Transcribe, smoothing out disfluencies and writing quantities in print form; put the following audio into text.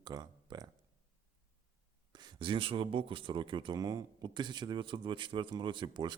КП. З іншого боку, 100 років тому, у 1924 році, польська